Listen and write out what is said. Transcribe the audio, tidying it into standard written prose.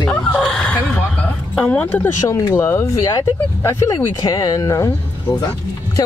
Can we walk up? I want them to show me love. Yeah, I feel like we can. No? What was that? Can